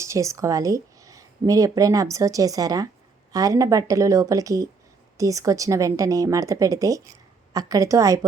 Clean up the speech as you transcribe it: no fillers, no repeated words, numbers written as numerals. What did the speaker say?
చేసుకోవాలి. మీరు ఎప్పుడైనా అబ్జర్వ్ చేశారా? ఆరిన బట్టలు లోపలికి తీసుకొచ్చిన వెంటనే మడత పెడితే అక్కడితో అయిపో.